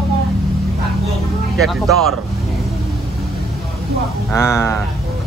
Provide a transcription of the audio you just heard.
Iki editor. Nah.